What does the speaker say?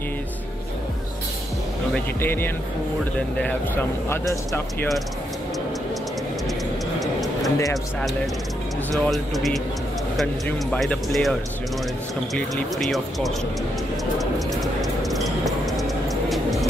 Is vegetarian food, then they have some other stuff here, and they have salad. This is all to be consumed by the players, you know, it's completely free of cost.